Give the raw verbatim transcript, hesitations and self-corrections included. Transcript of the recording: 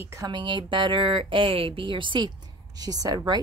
Becoming a better A, B, or C. She said, write.